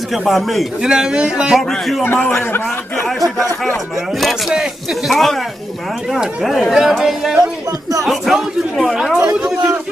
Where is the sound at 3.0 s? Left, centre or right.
Centre.